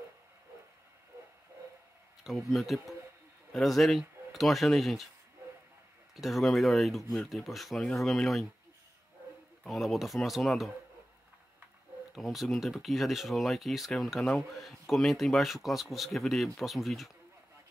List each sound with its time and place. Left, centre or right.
2.5 s speech: centre
6.1 s speech: centre
9.6 s speech: centre
12.2 s speech: centre